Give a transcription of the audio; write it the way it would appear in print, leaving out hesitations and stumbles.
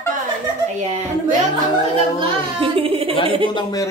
Ayan. Welcome to the vlog! Galing po ng